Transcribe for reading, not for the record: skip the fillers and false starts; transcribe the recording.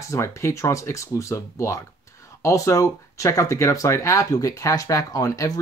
To my patrons exclusive blog. Also, check out the GetUpside app. You'll get cash back on every